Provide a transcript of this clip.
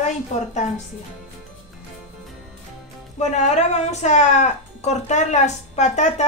Importancia. Bueno, ahora vamos a cortar las patatas.